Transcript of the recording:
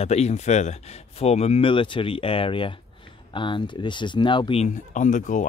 But even further, former military area, and this has now been on the go.